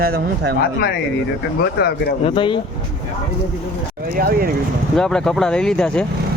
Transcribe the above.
થાય તો શું થાય? હાથમાં નહીં દીધો કે ગોતવા અઘરા. તો ઈ આવીએ ને. જો આપણે કપડાં લઈ લીધા છે.